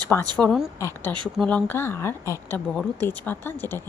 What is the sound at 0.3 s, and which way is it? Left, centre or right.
Speech, centre.